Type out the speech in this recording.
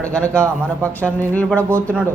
కనుక మన పక్షాన్ని నిలబడబోతున్నాడు.